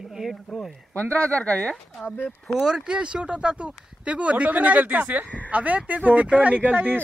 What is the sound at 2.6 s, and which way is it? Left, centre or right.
Speech, centre.